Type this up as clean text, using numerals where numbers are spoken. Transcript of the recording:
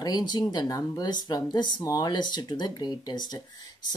Arranging the numbers from the smallest to the greatest.